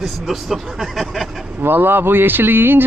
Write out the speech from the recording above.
Dostum. Vallahi bu yeşili yiyince.